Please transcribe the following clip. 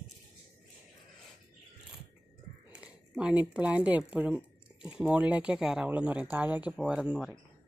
Money plant എപ്പോഴും മുകളിലേക്കേ കയറാവുള്ളൂ എന്ന് പറയും, താഴേക്ക് പോരെന്ന് പറയും.